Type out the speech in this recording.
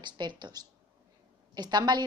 Expertos. Están validados.